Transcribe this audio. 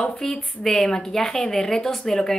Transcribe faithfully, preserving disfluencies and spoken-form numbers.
Outfits, de maquillaje, de retos, de lo que